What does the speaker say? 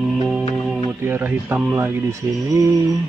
Mutiara hitam lagi di sini.